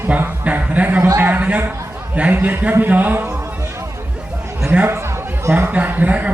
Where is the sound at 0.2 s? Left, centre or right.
Right.